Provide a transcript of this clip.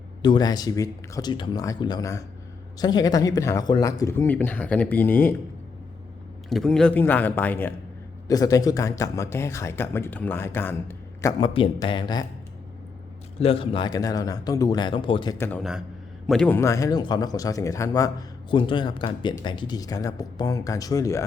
ดูแลชีวิตเขาจะหยุดทำร้ายคุณแล้วนะ ฉันใครก็ตามที่มีปัญหาคนรักอยู่หรือเพิ่งมีปัญหากันในปีนี้ หรือเพิ่งเลิกเพิ่งลากันไปเนี่ย The Strength คือการกลับมาแก้ไขกลับมาหยุดทำร้ายกัน กลับมาเปลี่ยนแปลงและ เลิกทำร้ายกันได้แล้วนะ ต้องดูแลต้อง protect กันแล้วนะ เหมือนที่ผมทำนายให้เรื่องของความรักของชาวสิงห์ท่านว่า คุณต้องได้รับการเปลี่ยนแปลงที่ดีการรับปกป้องการช่วยเหลือ